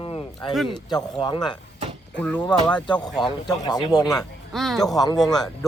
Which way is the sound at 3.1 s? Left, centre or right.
Centre.